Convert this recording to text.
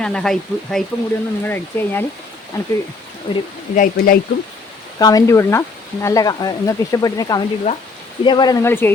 ഹൈപ്പും കൂടി ഒന്ന് നിങ്ങൾ അടിച്ചു കഴിഞ്ഞാൽ എനിക്ക് ഒരു ഇതായിപ്പോൾ ലൈക്കും കമൻറ്റും ഇടണം. നല്ല നിങ്ങൾക്ക് ഇഷ്ടപ്പെട്ടിട്ട് കമൻറ്റ് ഇടുക. ഇതേപോലെ നിങ്ങൾ ചെയ്ത്.